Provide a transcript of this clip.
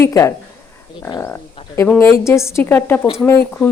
Sticker. এবং এই যে স্টিকারটা প্রথমেই।